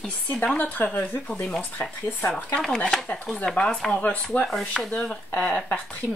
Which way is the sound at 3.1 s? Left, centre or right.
Left.